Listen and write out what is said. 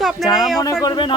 যারা মনে করবেন।